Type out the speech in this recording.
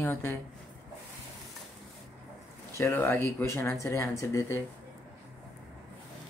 होते। चलो आगे क्वेश्चन आंसर है, आंसर देते।